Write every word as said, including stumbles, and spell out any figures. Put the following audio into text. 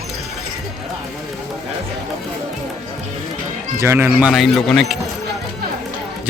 જન હનુમાન આઈને લોકોને.